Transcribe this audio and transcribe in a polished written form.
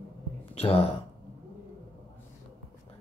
자.